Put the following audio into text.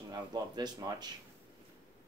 I would love this much.